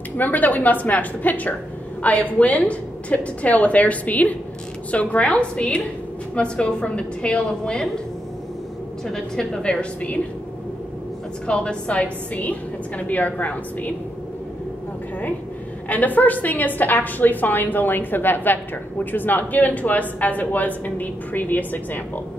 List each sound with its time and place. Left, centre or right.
0.2 s a woman's voice: left; by 7.9 s centre
9.0 s a woman's voice: centre
9.6 s a woman's voice: left
11.4 s a woman's voice: centre
15.9 s a woman's voice: left